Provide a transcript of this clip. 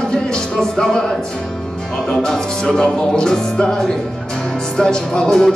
Есть что сдавать, а до нас все давно уже сдали. Сдачи получ.